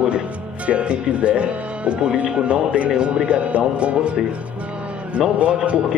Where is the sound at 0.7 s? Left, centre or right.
Right.